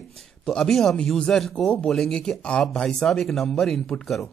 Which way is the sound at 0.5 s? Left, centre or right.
Centre.